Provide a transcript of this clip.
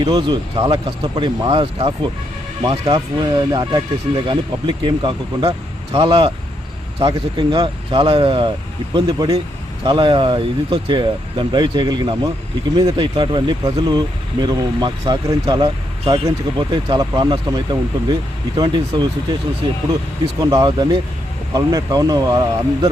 ఈరోజు చాలా కష్టపడి మా స్టాఫ్ని అటాక్ చేసిందే కానీ పబ్లిక్ ఏం కాకోకుండా చాలా చాకచక్యంగా, చాలా ఇబ్బంది పడి, చాలా ఇదితో దాన్ని డ్రైవ్ చేయగలిగినాము. ఇక మీదట ఇట్లాంటివన్నీ ప్రజలు మీరు మాకు సహకరించాలా, సహకరించకపోతే చాలా ప్రాణ నష్టం అయితే ఉంటుంది. ఇటువంటి సిచ్యువేషన్స్ ఎప్పుడు తీసుకొని రావద్దని పలమనేరు టౌన్ అందరు.